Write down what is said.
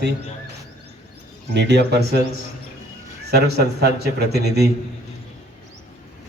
Media persons, सर्व संस्थांचे प्रतिनिधी.